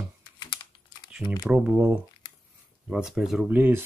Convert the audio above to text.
Еще не пробовал. 25 рублей.